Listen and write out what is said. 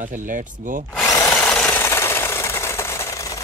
से let's go.